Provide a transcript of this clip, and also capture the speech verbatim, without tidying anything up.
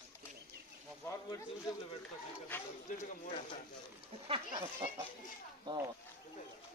మా బాబు యూట్యూబ్లో పెట్టుకోవచ్చు అర్జెంటుగా మూడు.